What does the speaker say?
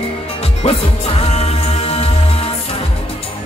Wesomaza.